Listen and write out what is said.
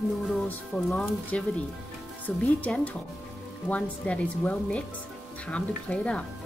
Noodles for longevity. So be gentle. Once that is well mixed, time to plate up.